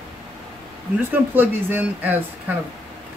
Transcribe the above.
I'm just going to plug these in as kind of